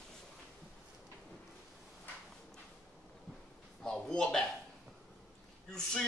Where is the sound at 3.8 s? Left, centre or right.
Centre.